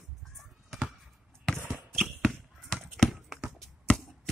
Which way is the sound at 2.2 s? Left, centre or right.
Centre.